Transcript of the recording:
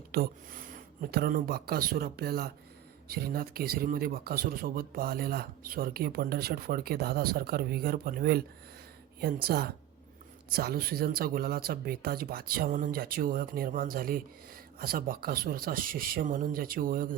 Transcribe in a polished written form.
शकतो. मित्रांनो, बकासूर आपल्याला श्रीनाथ केसरीमध्ये बकासूरसोबत पाहिलेला स्वर्गीय पंढरशेठ फडके दादा सरकार विगर पनवेल यांचा चालू सीझनचा गुलालाचा बेताज बादशाह म्हणून ज्याची ओळख निर्माण झाली, असा बकासूरचा शिष्य म्हणून ज्याची ओळख.